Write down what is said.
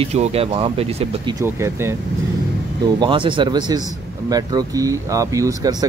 चौक है वहाँ पे, जिसे बत्ती चौक कहते हैं, तो वहाँ से सर्विसेज मेट्रो की आप यूज़ कर सकते।